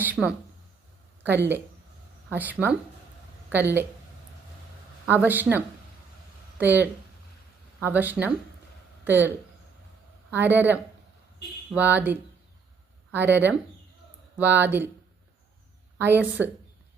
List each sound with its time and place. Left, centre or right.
0.0 s speech: centre
2.3 s speech: centre
5.0 s speech: centre
10.3 s speech: centre
16.0 s speech: centre